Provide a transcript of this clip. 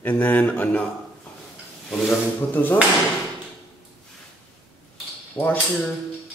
And then a nut. Let me go ahead and put those on. Washer.